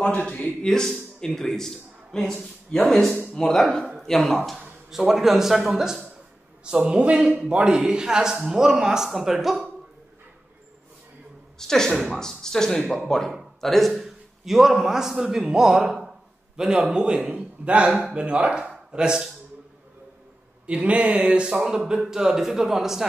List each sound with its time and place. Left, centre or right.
0.0 s a man's voice: left
0.7 s a man's voice: centre
4.9 s speech: centre
6.9 s speech: centre
11.5 s speech: centre
12.8 s a man's voice: centre
20.6 s a man's voice: right; by 23.0 s centre